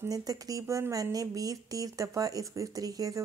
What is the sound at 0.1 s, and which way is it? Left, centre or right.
Speech, right.